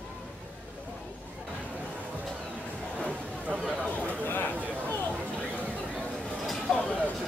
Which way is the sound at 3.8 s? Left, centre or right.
Left.